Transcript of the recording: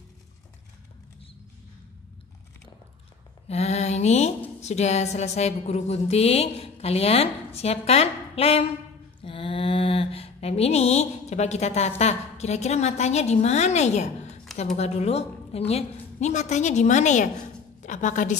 Nah, ini sudah selesai Bu Guru gunting. Kalian siapkan lem. Nah, lem ini coba kita tata. Kira-kira matanya di mana ya? Kita buka dulu lemnya. Ini matanya di mana ya? Apakah di